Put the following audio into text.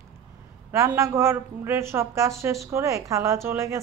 রান্নাঘরের সব কাজ শেষ করে খালা চলে গেছে।